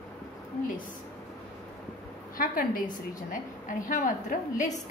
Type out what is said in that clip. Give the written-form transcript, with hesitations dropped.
Less. हा condense region आहे आणि हा मात्र लेस.